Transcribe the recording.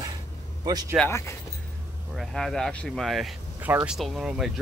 Bushjack, where I had actually my car stolen on my